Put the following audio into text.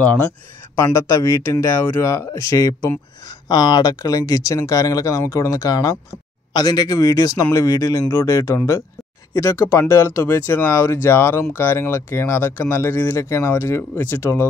ആണ്. പണ്ടത്തെ വീട്ടിന്റെ ആ ഒരു ഷേപ്പും ആ അടുക്കളയും കിച്ചണും കാര്യങ്ങളൊക്കെ നമുക്കിവിടെ നിന്ന് കാണാം. അതിന്റെയൊക്കെ വീഡിയോസ് നമ്മൾ വീഡിയോയിൽ ഇൻക്ലൂഡ് ചെയ്തിട്ടുണ്ട്. ഇതൊക്കെ പണ്ട് കാലത്ത് ഉപയോഗിച്ചിരുന്ന ആ ഒരു ജാറും കാര്യങ്ങളൊക്കെയാണ്. അതൊക്കെ നല്ല രീതിയിലൊക്കെയാണ് അവർ വെച്ചിട്ടുള്ളത്.